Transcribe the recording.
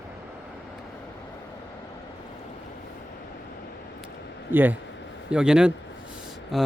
예, 여기는